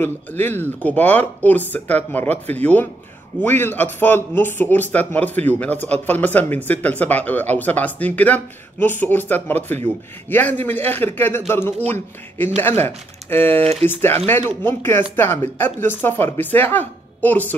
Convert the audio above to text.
للكبار قرص 3 مرات في اليوم، وللاطفال نص قرص 3 مرات في اليوم. يعني الأطفال مثلا من 6 ل 7 أو 7 سنين كده نص قرص 3 مرات في اليوم. يعني من الآخر كده نقدر نقول ان أنا استعماله ممكن استعمل قبل السفر بساعة قرص.